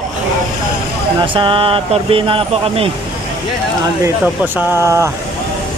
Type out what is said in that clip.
Nasa turbina na po kami. Andito po sa